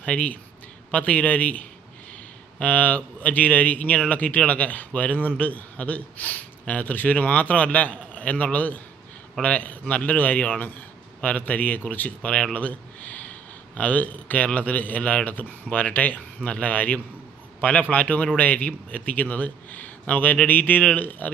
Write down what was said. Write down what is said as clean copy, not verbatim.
അരി, 10 കിലോ അരി, 5 കിലോ അരി, ഇങ്ങനെയുള്ള കിറ്റുകളൊക്കെ വരുന്നുണ്ട്. അത് തൃശ്ശൂർ മാത്രമല്ല എന്നുള്ളത് വളരെ നല്ലൊരു കാര്യമാണ് ഭാരത് അരിയെക്കുറിച്ച് പറയാനുള്ളത്. അത് കേരളത്തിൽ എല്ലായിടത്തും വരട്ടെ, നല്ല കാര്യം. പല പ്ലാറ്റ്ഫോമിലൂടെ ആയിരിക്കും എത്തിക്കുന്നത്. നമുക്കതിന്റെ ഡീറ്റെയിലുകൾ.